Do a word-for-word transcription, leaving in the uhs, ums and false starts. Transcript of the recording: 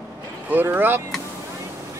Put her up.